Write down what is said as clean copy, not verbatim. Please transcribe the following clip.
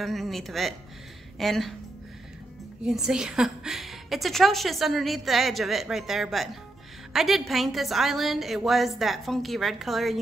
Underneath of it. And you can see it's atrocious underneath the edge of it right there, but I did paint this island. It was that funky red color, and